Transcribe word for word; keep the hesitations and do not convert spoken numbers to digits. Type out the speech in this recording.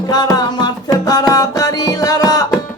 কারা মারছে তারা দাড়ি লারা।